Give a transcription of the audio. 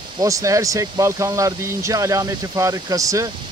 Bosna Hersek, Balkanlar deyince alameti farikası.